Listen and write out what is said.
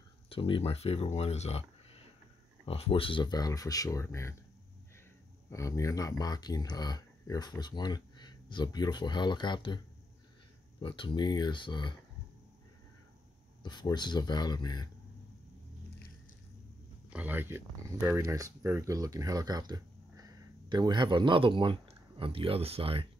To me, my favorite one is Forces of Valor for sure, man. I mean, I'm not mocking Air Force One. It's a beautiful helicopter, but to me, it's the Forces of Valor, man. I like it. Very nice, very good looking helicopter. Then we have another one on the other side.